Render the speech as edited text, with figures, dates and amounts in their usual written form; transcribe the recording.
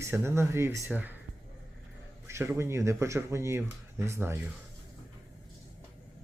Не нагрівся. Почервонів, не почервонів, не знаю.